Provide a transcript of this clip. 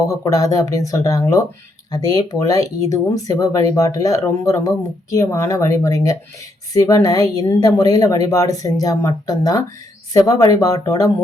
போகக்கூடாது அப்படின்னு சொல்கிறாங்களோ, அதே போல் இதுவும் சிவ வழிபாட்டில் ரொம்ப ரொம்ப முக்கியமான வழிமுறைங்க. சிவனை இந்த முறையில் வழிபாடு செஞ்சால் மட்டும்தான் சிவ வழிபாட்டோட.